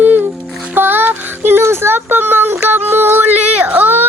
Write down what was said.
Pa, inusa pa man ka muli, oh.